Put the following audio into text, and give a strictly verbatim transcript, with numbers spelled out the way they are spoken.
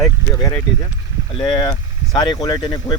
એક વેરાયટી છે, એટલે સારી ક્વોલિટીની કોઈ.